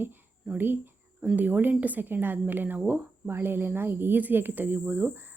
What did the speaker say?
ನೋಡಿ, ಒಂದು 7-8 ಸೆಕೆಂಡ್ ಆದಮೇಲೆ ನಾವು ಬಾಳೆ ಎಲೆನ ಈಸಿಯಾಗಿ ತೆಗಿಬೋದು.